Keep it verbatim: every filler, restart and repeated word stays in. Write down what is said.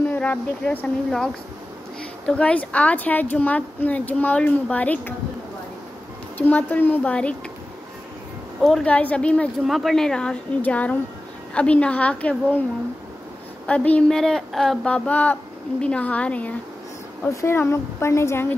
और आप देख रहे हो समी व्लॉग्स। तो गाइस आज है जुमा जुमाउल मुबारक, जुमातुल मुबारक। और गाइस अभी मैं जुमा पढ़ने जा रहा हूँ, अभी नहा के वो हुआ हूँ। अभी मेरे बाबा भी नहा रहे हैं और फिर हम लोग पढ़ने जाएंगे।